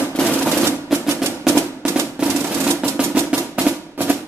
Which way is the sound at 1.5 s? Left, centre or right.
Right.